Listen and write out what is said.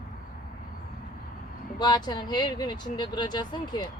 Bu bahçenin her gün içinde duracaksın ki.